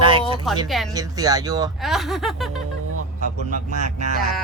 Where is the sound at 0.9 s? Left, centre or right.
Centre.